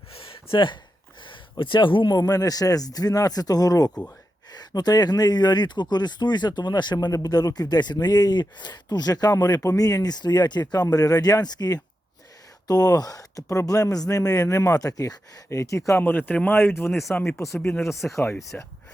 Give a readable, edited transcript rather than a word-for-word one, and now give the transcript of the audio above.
Це оця гума в мене ще з 12-го року. Ну, та як нею я рідко користуюся, то вона ще в мене буде років 10. Ну, я її тут вже камери поміняні стоять, і камери радянські, то проблеми з ними нема таких. Ті камери тримають, вони самі по собі не розсихаються.